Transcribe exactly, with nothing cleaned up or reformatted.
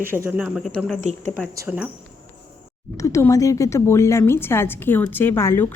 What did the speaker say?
সেজন্য আমাকে তোমরা দেখতে পাচ্ছ না। তো তোমাদেরকে তো বললামই যে আজকে হচ্ছে বালক।